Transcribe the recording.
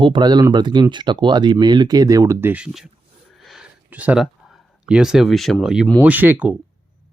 ప్రజలను బ్రతికించుటకు అది మేలుకే దేవుడు ఉద్దేశించాడు. చూసారా, యోసేపు విషయంలో ఈ మోషేకు.